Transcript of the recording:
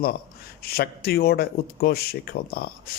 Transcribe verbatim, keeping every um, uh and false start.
ശക്തിയോടെ ഉദ്ഘോഷിക്കുന്ന.